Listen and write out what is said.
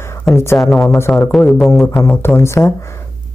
अनि 4 नम्बरमा छ अर्को यो बङ्गुर फार्मको थोन्सा।